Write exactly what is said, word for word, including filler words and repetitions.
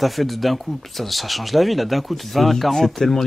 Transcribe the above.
T'as fait d'un coup, ça, ça change la vie, là, d'un coup, vingt, quarante. C'est tellement.